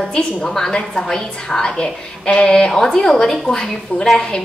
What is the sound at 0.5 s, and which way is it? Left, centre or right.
A woman's voice, centre.